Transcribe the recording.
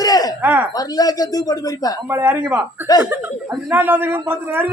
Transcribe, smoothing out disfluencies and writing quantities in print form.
வரலாக்கே தூக்கி போட்டு போயிருப்பேன். நம்மள இறங்கி வா. அது என்ன நடக்குதுன்னு பார்த்து.